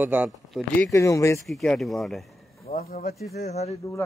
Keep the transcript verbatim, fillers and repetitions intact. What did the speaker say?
दांत। तो जी कयूम भाई, इसकी क्या डिमांड है? बस बच्ची से सारी दो।